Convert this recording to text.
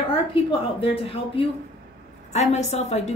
There are people out there to help you. I myself, I do.